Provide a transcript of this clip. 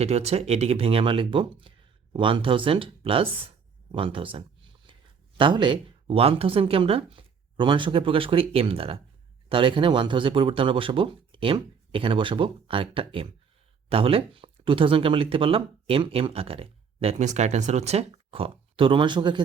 সেটি হচ্ছে এটিকে ভেঙে আমরা লিখব 1000 প্লাস 1000। তাহলে 1000কে আমরা রোমান সংখ্যায় প্রকাশ করি এম দ্বারা। তাহলে এখানে 1000 পরিবর্তে আমরা বসাবো এম, এখানে বসাবো আরেকটা এম। তাহলে 2000কে আমরা লিখতে পারলাম এম এম আকারে। That means correct answer হচ্ছে খ। তো রোমান সংখ্যার ক্ষেত্রে।